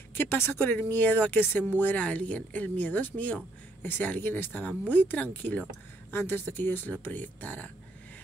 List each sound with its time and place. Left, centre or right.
0.1 s speech: left
6.1 s speech: left